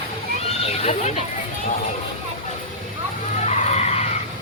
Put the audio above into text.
હા.